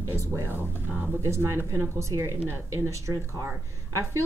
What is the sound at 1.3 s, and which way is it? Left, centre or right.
Speech, right.